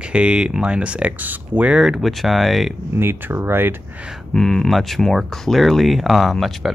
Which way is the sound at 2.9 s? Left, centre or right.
Right.